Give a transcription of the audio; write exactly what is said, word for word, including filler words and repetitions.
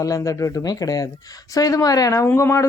எந்த டவுட்டுமே கிடையாது. ஸோ இது மாதிரியான உங்கள் மாடு.